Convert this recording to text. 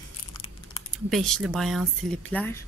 Beşli bayan slipler.